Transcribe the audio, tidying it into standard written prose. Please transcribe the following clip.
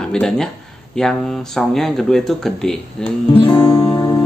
Bedanya yang songnya yang kedua itu ke D.